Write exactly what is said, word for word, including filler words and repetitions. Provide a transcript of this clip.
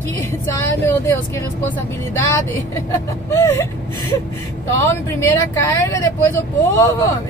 Ai, meu Deus, que responsabilidade. Tome primeira carga, depois o povo.